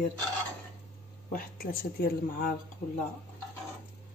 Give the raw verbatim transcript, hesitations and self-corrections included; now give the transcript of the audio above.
واحد ثلاثة ديال المعالق ولا.